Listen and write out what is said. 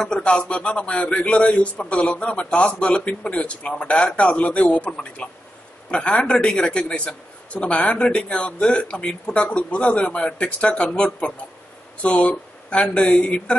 பண்ற டாஸ்க் பார்னா நம்ம ரெகுலரா யூஸ் பண்றதுல வந்து நம்ம டாஸ்க் பார்ல பின் பண்ணி வச்சுக்கலாம். நம்ம டேரக்டா அதுல இருந்தே ஓப்பன் பண்ணிக்கலாம். அப்புறம் hand writing recognition. So நம்ம ஹேண்ட் ரைட்டிங்கை வந்து நம்ம இன்புட்டாக கொடுக்கும்போது அதை நம்ம டெக்ஸ்டாக கன்வெர்ட் பண்ணோம். So and